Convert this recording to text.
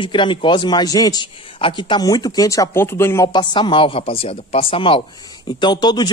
De criar micose, mas, gente, aqui tá muito quente a ponto do animal passar mal, rapaziada, passar mal. Então, todo dia.